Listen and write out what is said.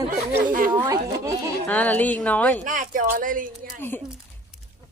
ลิงน้อย ละลิงน้อย หน้าจอเลยลิงใหญ่